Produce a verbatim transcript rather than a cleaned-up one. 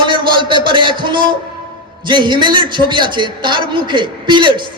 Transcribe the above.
ফোনের ওয়ালপেপারে এখনো যে হিমেলের ছবি আছে, তার মুখে পিলেটস।